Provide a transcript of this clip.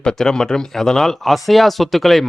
பத்திரம் மற்றும் அதனால் அசையா சொத்துக்களை